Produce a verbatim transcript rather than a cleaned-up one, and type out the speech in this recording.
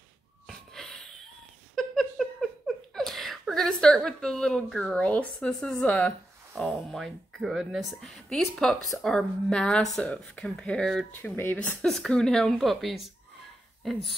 We're gonna start with the little girls. This is a, oh my goodness. These pups are massive compared to Mavis's coonhound puppies. And